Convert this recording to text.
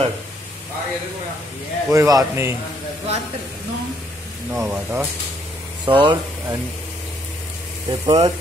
कोई बात नहीं। Water, no. No water. Salt and pepper.